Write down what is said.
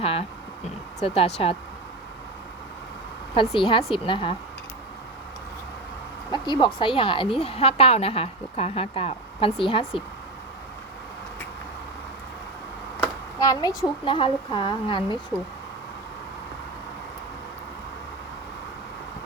คะ สตาร์ชัด1,450นะคะ เมื่อกี้บอกไซส์อย่างอันนี้59นะคะ ลูกค้า59 1,450งานไม่ชุบนะคะ ลูกค้างานไม่ชุบ